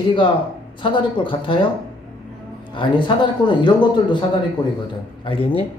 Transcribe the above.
길이가 사다리꼴 같아요? 아니, 사다리꼴은 이런 것들도 사다리꼴이거든. 알겠니?